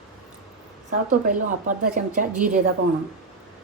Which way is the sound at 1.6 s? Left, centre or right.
Right.